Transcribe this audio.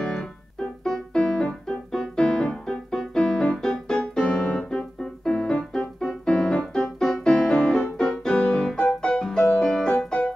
(no speech)